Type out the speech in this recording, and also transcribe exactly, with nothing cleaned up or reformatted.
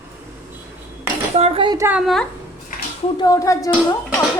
তরকারিটা আমার ফুটে ওঠার জন্য।